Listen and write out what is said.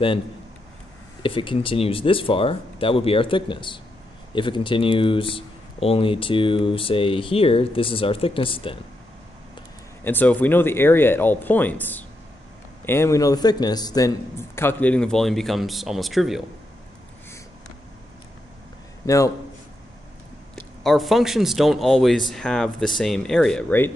Then if it continues this far, that would be our thickness. If it continues only to, say, here, this is our thickness then. And so if we know the area at all points, and we know the thickness, then calculating the volume becomes almost trivial. Now, our functions don't always have the same area, right?